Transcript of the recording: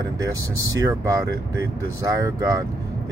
And they're sincere about it. They desire God.